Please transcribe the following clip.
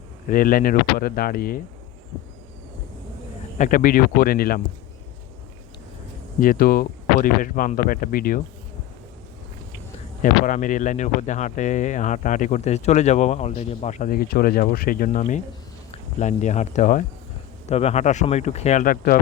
Rail লাইনের উপরে দাঁড়িয়ে একটা ভিডিও করে নিলাম, যেহেতু পরিবেশ বান্ধব একটা ভিডিও। এরপর আমি রেল লাইনের উপর দিয়ে হাঁটাহাঁটি করতে চলে যাব, অলরেডি বাসা দিকে চলে যাব, সেই জন্য আমি লাইন দিয়ে হাঁটতে হয়। তবে হাঁটার সময় একটু খেয়াল রাখতে হবে।